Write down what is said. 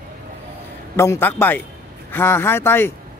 Động tác 7, hạ hai tay.